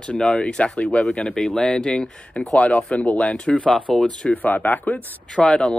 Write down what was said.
To know exactly where we're going to be landing, and quite often we'll land too far forwards, too far backwards. Try it on.